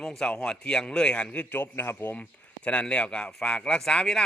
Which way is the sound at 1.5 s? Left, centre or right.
Left.